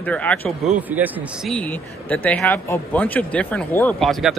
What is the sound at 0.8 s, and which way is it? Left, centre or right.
Speech, centre.